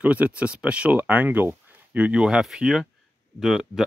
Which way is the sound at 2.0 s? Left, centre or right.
Right.